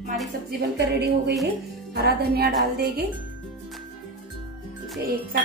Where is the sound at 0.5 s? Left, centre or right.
Right.